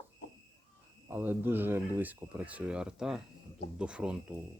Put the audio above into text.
Але дуже близько працює арта, тут до фронту.